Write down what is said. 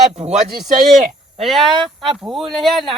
ભુવાજી છે એ. અરે આ ભૂલ નહીં, આ.